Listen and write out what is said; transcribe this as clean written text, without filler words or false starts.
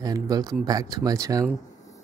And welcome back to my channel.